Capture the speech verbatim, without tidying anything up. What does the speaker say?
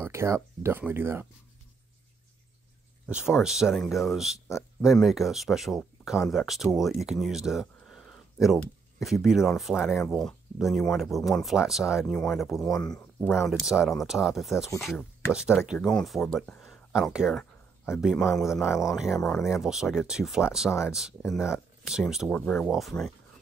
cap, definitely do that. As far as setting goes, they make a special convex tool that you can use to, it'll, if you beat it on a flat anvil, then you wind up with one flat side and you wind up with one rounded side on the top, if that's what your aesthetic you're going for, but I don't care. I beat mine with a nylon hammer on an anvil, so I get two flat sides, and that seems to work very well for me.